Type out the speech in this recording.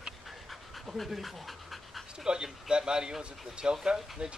What can I do you for? Still got that mate of yours at the telco? Needs